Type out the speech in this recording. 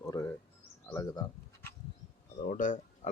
ஒரு அழகு தான். அதோட.